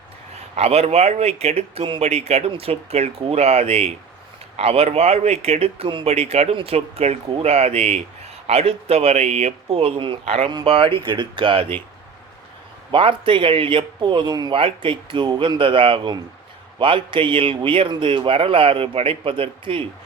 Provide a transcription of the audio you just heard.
அவர் வாழ்வை கெடுக்கும்படி கடும் சொற்கள் கூறாதே. அவர் வாழ்வை கெடுக்கும்படி கடும் சொற்கள் கூறாதே. அடுத்தவரை எப்போதும் அறம்பாடி கெடுக்காதே. வார்த்தைகள் எப்போதும் வாழ்க்கைக்கு உகந்ததாகும். வாழ்க்கையில் உயர்ந்து வரலாறு படைப்பதற்கு.